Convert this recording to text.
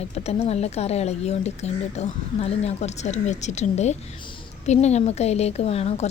ഇപ്പം തന്നെ നല്ല കറ ഇളകിക്കൊണ്ടിരിക്കുന്നുണ്ട് കേട്ടോ. എന്നാലും ഞാൻ കുറച്ച് നേരം വെച്ചിട്ടുണ്ട്. പിന്നെ നമുക്ക് അതിലേക്ക് വേണം.